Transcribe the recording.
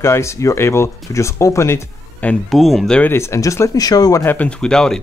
Guys, you're able to just open it and boom, there it is. And just let me show you what happens without it.